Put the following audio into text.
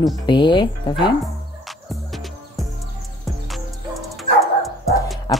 No pé, tá vendo? A